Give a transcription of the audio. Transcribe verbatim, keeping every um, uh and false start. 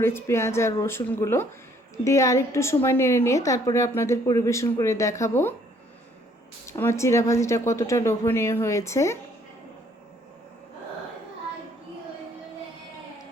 মরিচ, পেঁয়াজ আর রসুনগুলো দিয়ে আরেকটু সময় নেড়ে নিয়ে তারপরে আপনাদের পরিবেশন করে দেখাবো আমার চিরা ভাজিটা কতটা লোভনীয় হয়েছে।